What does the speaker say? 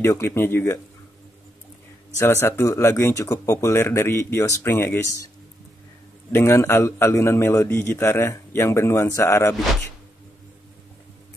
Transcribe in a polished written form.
Video klipnya juga. Salah satu lagu yang cukup populer dari The Offspring ya guys. Dengan alunan melodi gitarnya yang bernuansa Arabik.